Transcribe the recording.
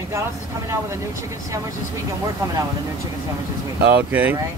McDonald's is coming out with a new chicken sandwich this week, and we're coming out with a new chicken sandwich this week. Okay. All right?